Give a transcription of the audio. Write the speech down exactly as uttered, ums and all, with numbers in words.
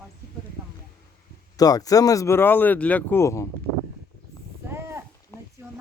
Всі передамо. Так, це ми збирали для кого? Це національна.